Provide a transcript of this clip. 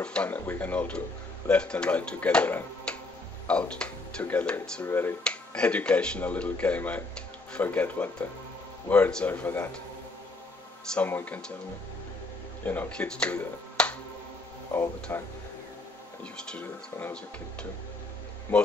Fun, we can all do left and right together and out together. It's a very educational little game. I forget what the words are for that. Someone can tell me. You know, kids do that all the time. I used to do that when I was a kid too.